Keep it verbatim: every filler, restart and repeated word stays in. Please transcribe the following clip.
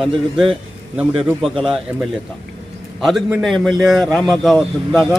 வந்துக்கிறது நம்முடைய ரூபகலா எம்எல்ஏ தான். அதுக்கு முன்ன எம்எல்ஏ ராமாக்கா இருந்தாங்க.